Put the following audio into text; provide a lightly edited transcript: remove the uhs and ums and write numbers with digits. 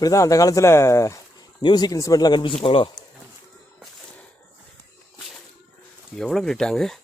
இப்படி தான் அந்த காலத்தில் மியூசிக் இன்ஸ்ட்ருமெண்ட்லாம் கண்டுபிடிச்சிருப்பாங்களோ. எவ்வளோ பெரிய டேங்கு.